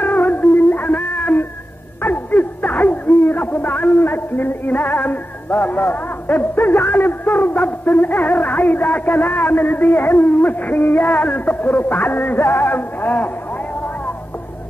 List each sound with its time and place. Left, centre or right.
0.0 s music: left
2.0 s a sound: left
6.5 s music: left